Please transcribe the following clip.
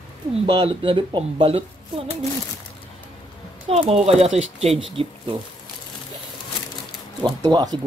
Pambalot na rin, pambalot. Ano? Sama ko kaya sa exchange gift to. Tuwang-tuwa siguro.